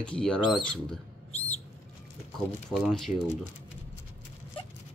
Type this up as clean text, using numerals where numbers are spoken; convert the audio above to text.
Yara açıldı. Kabuk falan şey oldu.